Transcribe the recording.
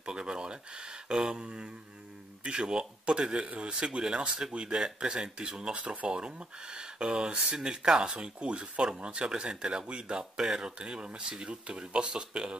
Poche parole. Dicevo, potete seguire le nostre guide presenti sul nostro forum. Se nel caso in cui sul forum non sia presente la guida per ottenere i permessi di root per il vostro